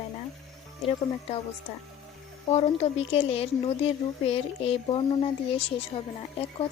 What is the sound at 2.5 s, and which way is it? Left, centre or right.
Speech, centre.